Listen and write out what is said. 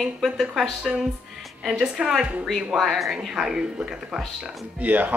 With the questions and just kind of like rewiring how you look at the question. Yeah,